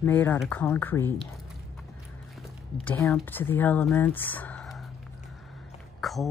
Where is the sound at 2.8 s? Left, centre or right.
Centre.